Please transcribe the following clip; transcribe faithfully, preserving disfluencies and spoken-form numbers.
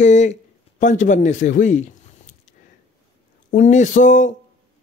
के पंच बनने से हुई। उन्नीस सौ।